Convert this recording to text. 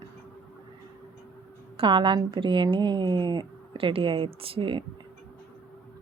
காளான் பிரியாணி ரெடி ஆயிடுச்சு.